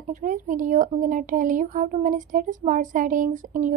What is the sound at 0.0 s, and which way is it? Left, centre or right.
A woman's voice, right.